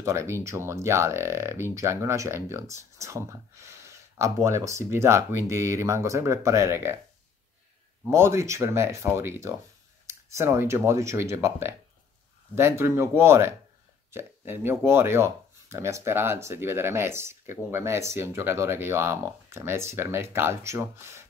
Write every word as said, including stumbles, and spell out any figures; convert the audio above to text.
Vince un mondiale, vince anche una Champions, insomma, ha buone possibilità, quindi rimango sempre del parere che Modric per me è il favorito. Se non vince Modric, vince Mbappé. Dentro il mio cuore, cioè nel mio cuore io, la mia speranza è di vedere Messi, perché comunque Messi è un giocatore che io amo, cioè Messi per me è il calcio.